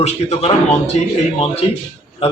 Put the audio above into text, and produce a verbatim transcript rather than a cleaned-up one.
পুরস্কৃত করা মঞ্চেই, এই মঞ্চেই।